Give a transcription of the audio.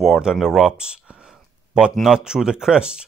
Than the ROPS, but not through the crest.